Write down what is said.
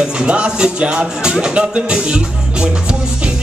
He lost his job, he had nothing to eat. When push came